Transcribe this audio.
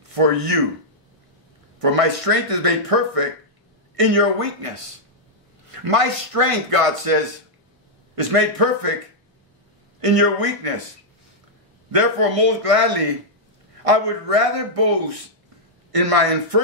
for you. For my strength is made perfect in your weakness. My strength, God says, is made perfect in your weakness. Therefore, most gladly, I would rather boast in my infirmities.